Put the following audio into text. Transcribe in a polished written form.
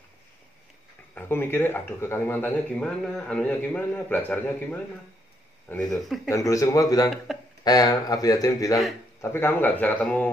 Aku mikirnya, aduh ke Kalimantannya gimana, anunya gimana, belajarnya gimana. Dan itu. Dan Guru Sekumpul bilang, Abi Yatim bilang, tapi kamu nggak bisa ketemu.